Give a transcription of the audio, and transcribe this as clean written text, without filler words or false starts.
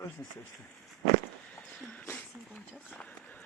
Hepsini koyacağız.